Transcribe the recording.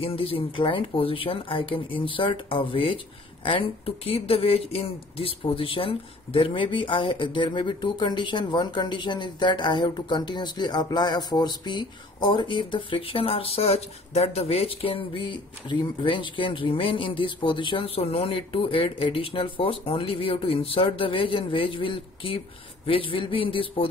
In this inclined position, I can insert a wedge, and to keep the wedge in this position, there may be two conditions. One condition is that I have to continuously apply a force P, or if the friction are such that the wedge can remain in this position, so no need to add additional force, only we have to insert the wedge and wedge will be in this position.